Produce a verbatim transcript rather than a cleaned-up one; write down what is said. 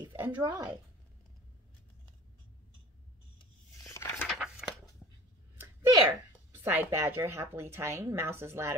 And dry. There, sighed Badger, happily tying Mouse's ladder.